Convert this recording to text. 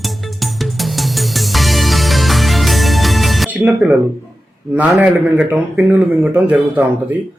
చిన్నపిల్లలు నాణేలు మింగటం, పిన్నులు మింగటం జరుగుతూ ఉంటుంది.